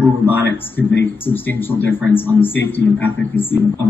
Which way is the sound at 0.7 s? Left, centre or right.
Centre.